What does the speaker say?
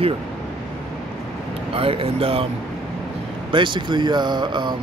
Here. All right, and basically,